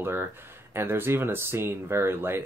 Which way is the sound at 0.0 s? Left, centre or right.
Right.